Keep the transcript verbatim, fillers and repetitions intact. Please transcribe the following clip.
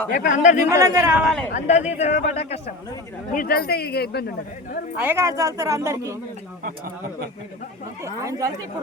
అందరు నిమ్మలంగా రావాలి. అందరు దిగుతారు, ఎవరు పడ్డా కష్టం. మీరు చల్లితే ఇక ఇబ్బంది ఉండదు. అయ్యగారు చల్లుతారు అందరికి. ఆయన చల్లితే ఇప్పుడు.